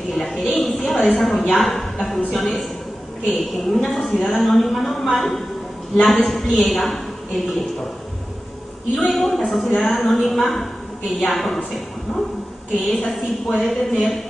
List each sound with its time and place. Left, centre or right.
0.1 s a woman's voice: centre
8.9 s a woman's voice: centre